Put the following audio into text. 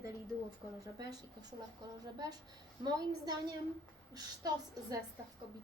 Deli Duo w kolorze beż i koszula w kolorze beż. Moim zdaniem sztos zestaw.